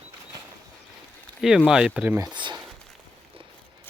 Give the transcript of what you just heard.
І має приймитися.